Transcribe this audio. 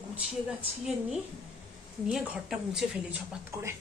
গুছিয়ে গাছিয়ে নিয়ে ঘরটা মুছে ফেলি ঝপাত করে।